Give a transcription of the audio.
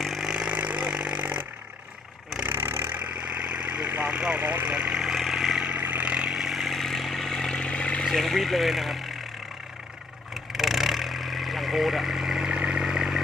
ดูความเร่าร้อนครับ เสียงวีดเลยนะครับ โอ้ อย่างโหดอ่ะ